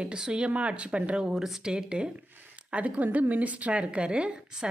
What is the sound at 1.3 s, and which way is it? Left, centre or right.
Speech, centre.